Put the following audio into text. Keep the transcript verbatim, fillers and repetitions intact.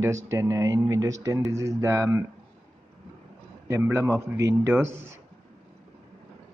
Windows ten. In Windows ten, this is the um, emblem of Windows.